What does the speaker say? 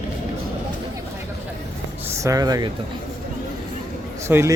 ಸಖತ್ತಾಗಿತ್ತು. So ಇಲ್ಲಿ.